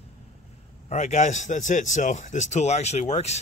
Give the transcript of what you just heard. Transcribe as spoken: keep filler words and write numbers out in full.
All right, guys, that's it. So this tool actually works.